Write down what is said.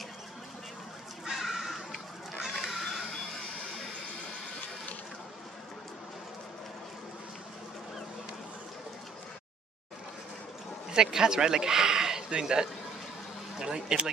It's like cats, right? Like doing that. They're like, it's like.